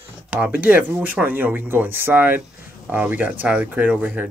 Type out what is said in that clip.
But yeah, if we just want to, you know, we can go inside. We got Tyler the Creator over here.